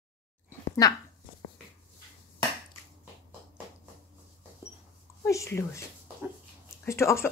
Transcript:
Na. Was ist los? Hast du auch so